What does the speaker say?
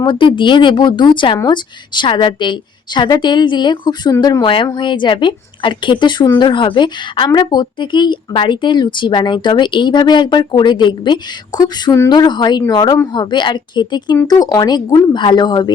মধ্যে দিয়ে দেব 2 চামচ সাদা তেল। সাদা তেল দিলে খুব সুন্দর ময়াম হয়ে যাবে আর খেতে সুন্দর হবে। আমরা প্রত্যেকেই বাড়িতে লুচি বানাই, তবে এইভাবে একবার করে দেখবে খুব সুন্দর হয়, নরম হবে আর খেতে কিন্তু অনেক গুণ ভালো হবে।